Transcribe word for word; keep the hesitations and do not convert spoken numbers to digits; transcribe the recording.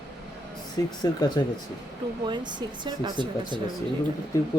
সিক্সের কাছাকাছি। Two point সিক্সের সিক্সের কাছাকাছি। এগুলো কিন্তু টু।